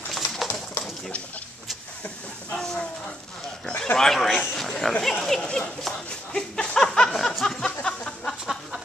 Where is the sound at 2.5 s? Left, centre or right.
Centre.